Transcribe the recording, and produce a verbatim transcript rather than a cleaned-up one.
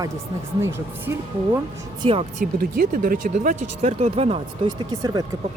Радісних знижок в Сільпо. Ці акції будуть діяти, до речі, до двадцять четвертого дванадцятого. Ось такі серветки по